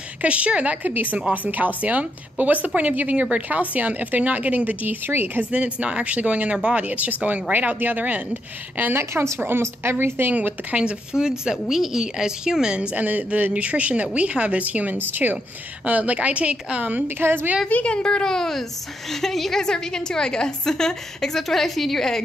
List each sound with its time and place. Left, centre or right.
0.2 s speech: right
0.9 s a woman's voice: right
5.0 s a woman's voice: right
5.4 s speech: right
8.9 s a woman's voice: right
10.7 s a woman's voice: right
12.9 s a woman's voice: right
15.0 s a woman's voice: right
15.8 s speech: right
17.2 s a woman's voice: right
17.6 s a woman's voice: left; by 22.2 s centre